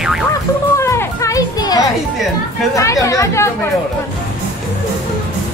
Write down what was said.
哇，突破嘞，差一点，差一点，可是它掉下去就没有了。